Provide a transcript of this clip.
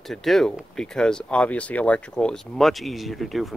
to do, because obviously electrical is much easier to do from